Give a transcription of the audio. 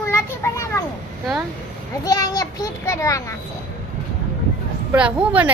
નથી બનાવવાનું. હા. હજી અહીંયા ફિટ કરવાના છે. હું બનાવી?